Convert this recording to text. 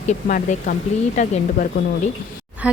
Skip ಮಾಡದೆ ಕಂಪ್ಲೀಟಾಗಿ ಎಂಡ್ವರೆಗೂ ನೋಡಿ.